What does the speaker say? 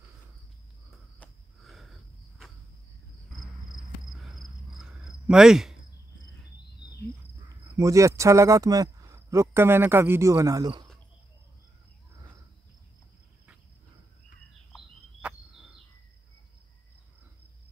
भाई मुझे अच्छा लगा तो मैं रुक कर मैंने कहा वीडियो बना लो।